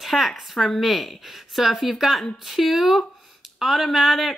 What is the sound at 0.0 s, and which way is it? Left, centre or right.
Speech, centre.